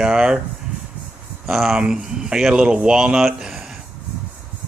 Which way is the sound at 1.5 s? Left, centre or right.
Centre.